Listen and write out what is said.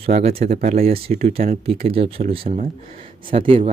स्वागत छ तपाईहरुलाई यस YouTube channel PK जब सोल्युसनमा। साथीहरु,